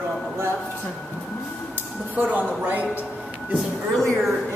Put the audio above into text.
On the left. The photo on the right is an earlier